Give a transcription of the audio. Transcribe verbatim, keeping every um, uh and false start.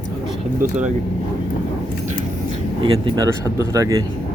সাত বছর আগে এখান থেকে আরও সাত বছর আগে।